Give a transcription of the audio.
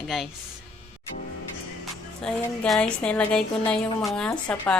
Guys. So, ayan guys, nilagay ko na yung mga sapatos.